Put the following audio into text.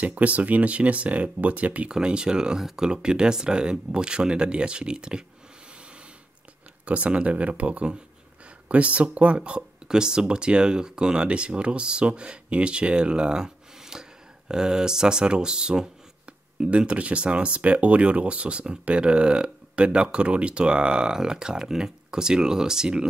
Questo vino cinese è bottiglia piccola, invece quello più destra è boccione da 10 litri. Costano davvero poco. Questo qua, questo bottiglia con adesivo rosso, invece è la Sasa rosso. Dentro ci sta olio rosso per dare colorito alla carne, così si